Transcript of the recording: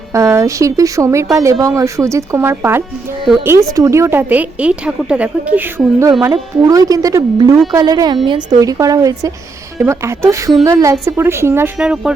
শিল্পী সমীর পাল এবং সুজিত কুমার পাল। তো এই স্টুডিওটাতে এই ঠাকুরটা দেখো কি সুন্দর, মানে পুরোই কিন্তু একটা ব্লু কালারের অ্যাম্বিয়েন্স তৈরি করা হয়েছে এবং এত সুন্দর লাগছে, পুরো সিংহাসনের উপর।